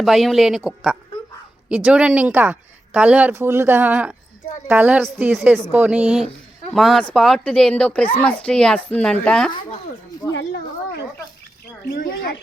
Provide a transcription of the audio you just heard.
భయం లేని కుక్క. ఇది చూడండి, ఇంకా కలర్ఫుల్గా కలర్స్ తీసేసుకొని మా స్పాట్ ఏందో క్రిస్మస్ ట్రీ వేస్తుందంట.